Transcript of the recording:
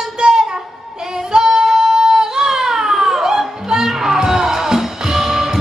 Entera.